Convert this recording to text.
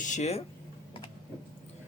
Işığı.